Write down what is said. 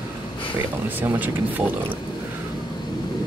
Wait, I want to see how much I can fold over.